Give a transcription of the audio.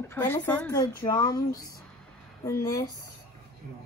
Then it says the drums and this.